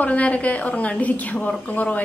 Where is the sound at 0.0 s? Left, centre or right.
Centre.